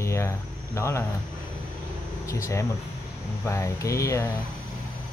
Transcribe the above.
Thì đó là chia sẻ một vài cái.